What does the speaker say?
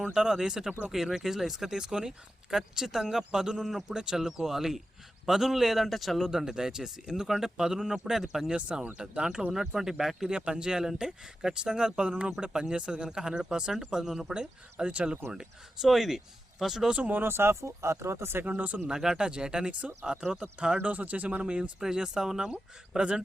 ఉంటారో అది వేసేటప్పుడు ఒక 20 కేజీల ఇసుక తీసుకొని ఖచ్చితంగా పదునున్నప్పుడే చల్లుకోవాలి. పదును లేదంటే చల్లొద్దండి దయచేసి, ఎందుకంటే పదునున్నప్పుడే అది పనిచేస్తూ ఉంటుంది. దాంట్లో ఉన్నటువంటి బ్యాక్టీరియా పనిచేయాలంటే ఖచ్చితంగా అది పదునున్నప్పుడే పనిచేస్తుంది కనుక 100% పదునున్నప్పుడే అది చల్లుకోండి. సో ఇది ఫస్ట్ డోసు మోనోసాఫ్, ఆ తర్వాత సెకండ్ డోసు నగాటా జైటానిక్స్, ఆ తర్వాత థర్డ్ డోస్ వచ్చేసి మనం ఏం స్ప్రే చేస్తూ ఉన్నాము ప్రజెంట్.